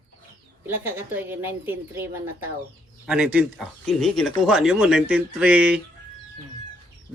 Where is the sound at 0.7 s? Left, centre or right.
Centre.